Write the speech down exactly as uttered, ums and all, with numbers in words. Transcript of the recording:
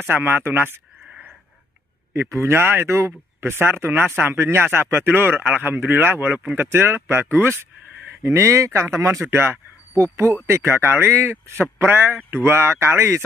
Sama tunas ibunya itu besar tunas sampingnya, sahabat dulur. Alhamdulillah walaupun kecil bagus. Ini Kang Temon sudah pupuk tiga kali, spray dua kali.